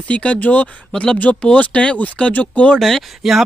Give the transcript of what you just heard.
का जो मतलब जो पोस्ट है उसका जो कोड है यहाँ।